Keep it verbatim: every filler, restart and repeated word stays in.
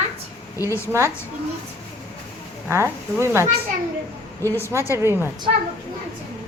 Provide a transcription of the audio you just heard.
ইলিশ মাছ আর রুই মাছ, ইলিশ মাছ আর রুই মাছ।